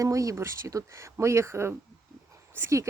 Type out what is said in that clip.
Мої борщі. Тут моїх скільки?